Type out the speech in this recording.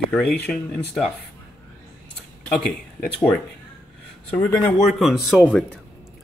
Decoration and stuff. Okay, let's work. So we're gonna work on Solvit.